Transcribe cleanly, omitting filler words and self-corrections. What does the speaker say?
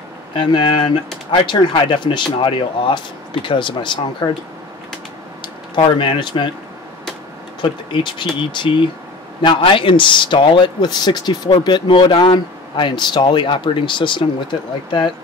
And then I turn high definition audio off because of my sound card. Power management, put the HPET. Now I install it with 64-bit mode on. I install the operating system with it like that.